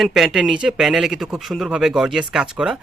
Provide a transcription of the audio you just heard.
প্যান্টের নিচে প্যানেলে কিন্তু খুব সুন্দরভাবে গর্জিয়াস কাজ করা।